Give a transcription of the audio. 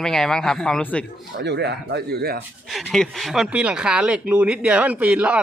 เป็นไงบ้างครับ ความรู้สึก เราอยู่ด้วยเหรอเราอยู่ด้วยเหรอ มันปีนหลังคาเหล็กรูนิดเดียวมันปีนรอด